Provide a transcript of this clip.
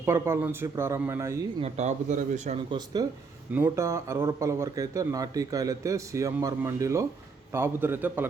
30 రూపాయల నుంచి ప్రారంభమైనాయి. ఇంకా టాప్ ధర విషయానికి వస్తే 160 రూపాయల వరకు అయితే నాటికాయలు అయితే సిఎంఆర్ మండీలో టాప్ ధర అయితే.